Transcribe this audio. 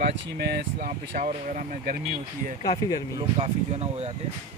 कराची में, इस्लाम, पेशावर वगैरह में गर्मी होती है, काफ़ी गर्मी, लोग काफ़ी जो है ना हो जाते हैं।